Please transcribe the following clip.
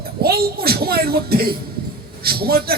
অল্প সময়ের মধ্যে, সময় তো।